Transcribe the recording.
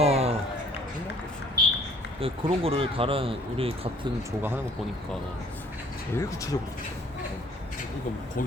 그런 거를 다른 우리 같은 조가 하는 거 보니까 제일 구체적으로. 그러니까 거기.